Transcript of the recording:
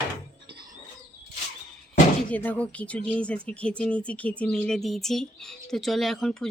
এই যে দেখো কিছু জিনিস আজকে খেচে নিয়েছি, খেচে মেলে দিয়েছি। তো চলো এখন।